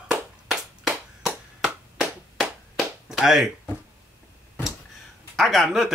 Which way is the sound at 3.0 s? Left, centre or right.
Centre.